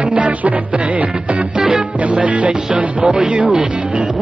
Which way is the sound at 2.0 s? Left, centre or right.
Right.